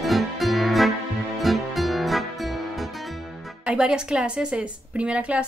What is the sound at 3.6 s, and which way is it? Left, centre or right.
A woman's voice, centre.